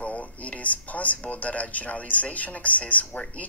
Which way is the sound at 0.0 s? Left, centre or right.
Left.